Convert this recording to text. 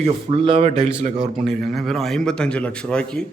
ஃபுல்லாகவே டைல்ஸில் கவர் பண்ணியிருக்காங்க. வெறும் 55 லட்ச ரூபாய்க்கு.